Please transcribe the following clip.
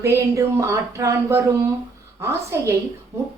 வேண்டும் ஆற்றான் வரும். ஆசையை.